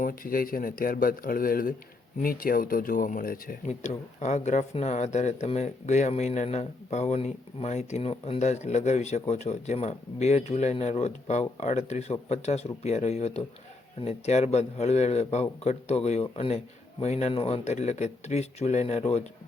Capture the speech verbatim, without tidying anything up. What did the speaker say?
પહોંચી જાય છે અને ત્યારબાદ હળવે હળવે નીચે આવતો જોવા મળે છે. મિત્રો, આ ગ્રાફના આધારે તમે ગયા મહિનાના ભાવોની માહિતીનો અંદાજ લગાવી શકો છો, જેમાં બે જુલાઈના રોજ ભાવ આડત્રીસો પચાસ રૂપિયા રહ્યો હતો અને ત્યારબાદ હળવે હળવે ભાવ ઘટતો ગયો અને મહિનાનો અંત એટલે કે ત્રીસ જુલાઈના રોજ.